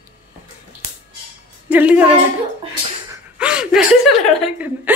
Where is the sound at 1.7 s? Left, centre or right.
Centre.